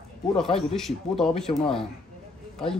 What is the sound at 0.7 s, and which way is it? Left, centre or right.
A man's voice, centre.